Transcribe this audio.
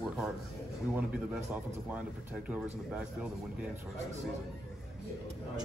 Work harder. We want to be the best offensive line to protect whoever's in the backfield and win games for us this season.